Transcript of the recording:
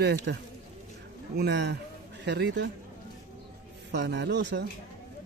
Esta, una jarrita fanalosa.